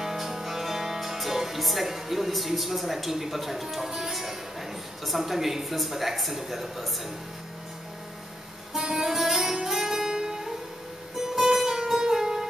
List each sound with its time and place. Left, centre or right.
0.0 s music: centre
1.6 s a woman's voice: centre
8.7 s music: centre